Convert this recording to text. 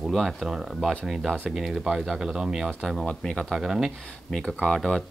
පුළුවන්. ඇත්තටම භාෂණ නිදහස කියන එක භාවිතා කරලා තමයි මේ අවස්ථාවේ මමත් මේ කතා කරන්නේ. මේක කාටවත්.